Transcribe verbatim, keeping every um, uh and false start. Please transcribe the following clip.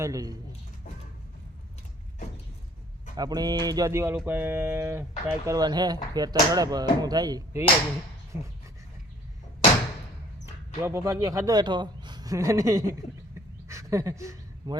આપણી જો દિવાલ ઉપર ટ્રાય કરવાની હે, ફેર તો ચડે, પણ શું થાય જોઈએ. જો પપ્પા ગયા ખાધો હેઠો. મને.